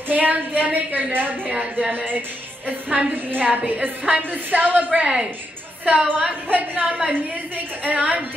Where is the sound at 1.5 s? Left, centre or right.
Right.